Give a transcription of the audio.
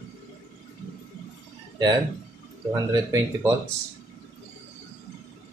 Yan, 220 volts.